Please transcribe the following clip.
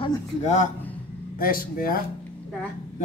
Enggak. Tes enggak ya? Udah.